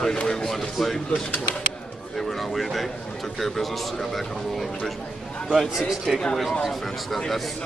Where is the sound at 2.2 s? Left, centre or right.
Centre.